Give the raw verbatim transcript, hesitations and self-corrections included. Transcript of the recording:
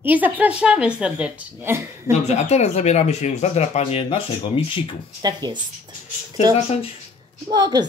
I zapraszamy serdecznie. Dobrze, a teraz zabieramy się już za drapanie naszego miksiku. Tak jest. Chcesz zacząć? Mogę.